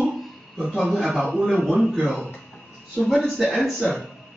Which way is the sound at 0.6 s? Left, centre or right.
Centre.